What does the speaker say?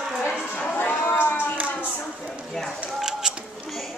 Yeah.